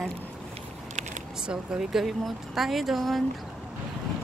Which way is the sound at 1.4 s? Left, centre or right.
Centre.